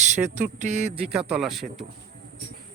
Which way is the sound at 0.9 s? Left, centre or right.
Centre.